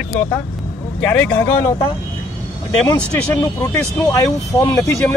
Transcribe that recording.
નહોતા, ક્યારેય ઘાઘા નહોતા. ડેમોન્સ્ટ્રેશનનું, પ્રોટેસ્ટનું આ એવું ફોર્મ નથી જેમણે.